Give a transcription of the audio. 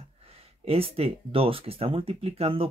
Este 2 que está multiplicando